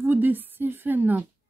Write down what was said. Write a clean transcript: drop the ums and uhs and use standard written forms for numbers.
Vous des 7 Up.